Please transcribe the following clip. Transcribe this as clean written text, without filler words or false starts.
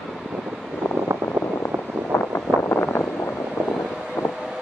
(no speech)